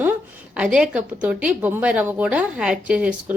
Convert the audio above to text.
అదే కప్పుతోటి బొంబాయి రవ్వ కూడా యాడ్ చేసేసుకున్నాను.